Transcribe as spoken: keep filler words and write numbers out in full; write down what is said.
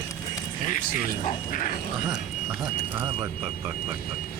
Hepsi oyun. Aha, aha, aha, bak bak bak bak bak.